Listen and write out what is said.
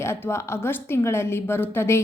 ಅಥವಾ ಆಗಸ್ಟ್ ತಿಂಗಳಲ್ಲಿ ಬರುತ್ತದೆ.